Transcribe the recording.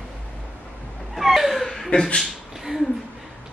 Jetzt.